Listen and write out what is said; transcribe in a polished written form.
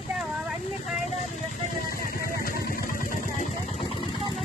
అవన్నీ కాగితాలు ఎక్కడ.